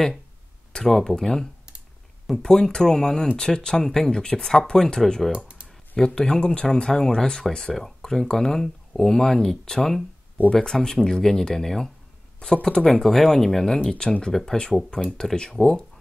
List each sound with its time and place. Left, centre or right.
0.9 s speech: centre
5.3 s computer keyboard: right
5.9 s speech: centre